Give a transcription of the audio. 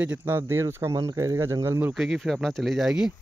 जितना देर उसका मन करेगा जंगल में रुकेगी, फिर अपना चली जाएगी।